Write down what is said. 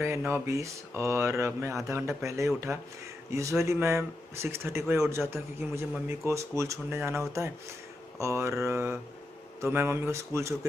9:20 और मैं आधा घंटा पहले ही उठा। यूजुअली मैं 6:30 को ही उठ जाता हूँ क्योंकि मुझे मम्मी को स्कूल छोड़ने जाना होता है, और तो मैं मम्मी को स्कूल छोड़ के।